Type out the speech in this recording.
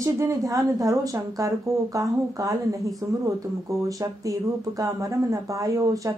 दिन ध्यान धरो शंकर को, काहू काल नहीं सुमरो तुमको। शक्ति रूप का मरम न पायो,